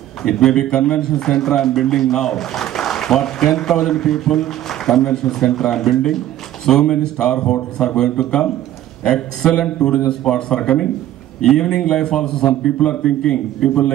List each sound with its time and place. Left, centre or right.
0.2 s a man's voice: centre